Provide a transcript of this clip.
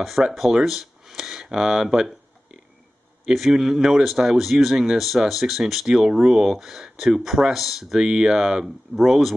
Fret pullers. But if you noticed, I was using this 6-inch steel rule to press the rose.